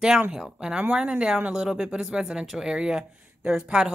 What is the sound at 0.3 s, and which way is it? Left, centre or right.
Speech, centre.